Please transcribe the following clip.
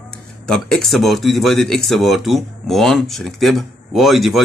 طب x power 2 divided x power 2 ب 1، مش هنكتبها. Y divide.